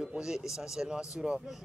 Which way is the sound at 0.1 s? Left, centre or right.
Centre.